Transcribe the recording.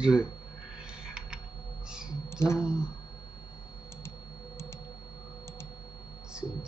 Сюда. Сюда.